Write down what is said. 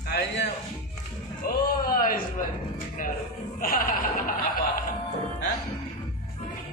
Kayaknya Oh, benar. Apa? Hah?